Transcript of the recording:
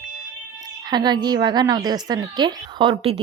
ಹಾಗಾಗಿ ಇವಾಗ ನಾವು ದೇವಸ್ಥಾನಕ್ಕೆ ಹೊರಟಿದ್ದೀವಿ.